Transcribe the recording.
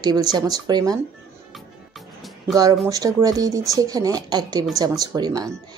Table চামচ পরিমাণ। গরম মশলা গুঁড়া দিয়ে দিচ্ছি এখানে 1 টেবিল চামচ পরিমাণ।